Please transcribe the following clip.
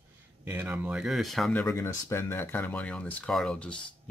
And I'm like, I'm never going to spend that kind of money on this card. I'll just,